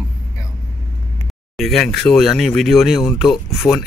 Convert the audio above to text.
Okay gang, so yang ni video ni untuk phone.